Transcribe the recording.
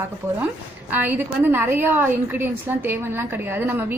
பார்க்க போகிறோம். இதுக்கு வந்து நிறையா இன்க்ரீடியன்ஸ்லாம் தேவைன்னுலாம் கிடையாது. நம்ம